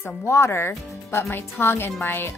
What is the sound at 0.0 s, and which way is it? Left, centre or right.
Speech, left.